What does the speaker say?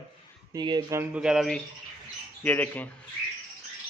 ठीक है, गंद वगैरह भी ये देखें।